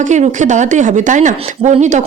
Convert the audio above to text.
রুখে দাঁড়াতেই হবে, তাই না? বর্ণি তখন।